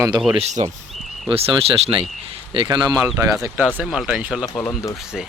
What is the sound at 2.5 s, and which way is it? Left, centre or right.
Speech, right.